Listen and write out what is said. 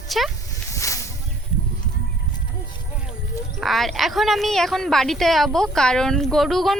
আর এখন আমি বাড়িতে যাব, কারণ গরুগুলো।